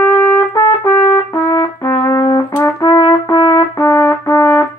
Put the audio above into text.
(no speech)